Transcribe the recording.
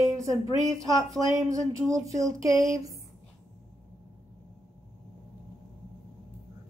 And breathed hot flames in jewel-filled caves.